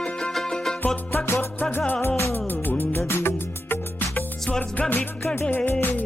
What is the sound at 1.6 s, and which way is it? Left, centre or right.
Music, left.